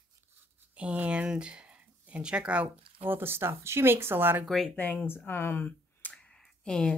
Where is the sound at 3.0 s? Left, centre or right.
Right.